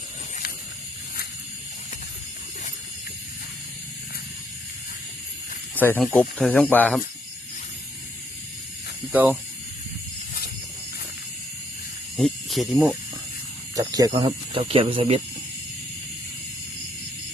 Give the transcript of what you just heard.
ใส่ทั้งกบใส่ทั้งปลาครับ เกา นี่เขียดอีโม จับเขียดก่อนครับจับเขียดไปใส่เบ็ด